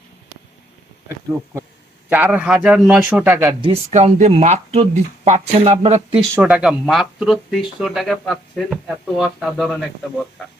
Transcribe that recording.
একটু 4900 টাকা ডিসকাউন্ট দিয়ে মাত্র পাচ্ছেন আপনারা 2300 টাকা, মাত্র 2300 টাকা পাচ্ছেন এত অসাধারণ একটা বোরখা।